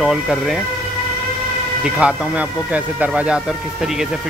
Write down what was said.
Install कर रहे हैं। दिखाता हूँ मैं आपको कैसे दरवाज़ा आता है और किस तरीके से।